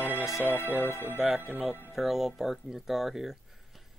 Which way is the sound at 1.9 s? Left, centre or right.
Centre.